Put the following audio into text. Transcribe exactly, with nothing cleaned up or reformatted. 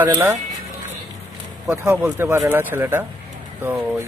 পারে না, কথাও বলতে পারে না ছেলেটা। তো।